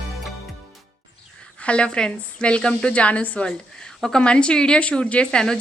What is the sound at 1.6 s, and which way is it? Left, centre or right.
Speech, left.